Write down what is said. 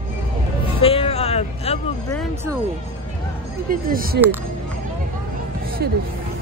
Fair I've ever been to. Look at this shit. Shit is